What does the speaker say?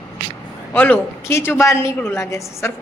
ઓલું ખીચું બહાર નીકળું લાગે છે સરખું.